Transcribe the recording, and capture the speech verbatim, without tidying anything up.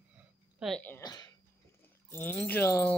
But yeah. Angel.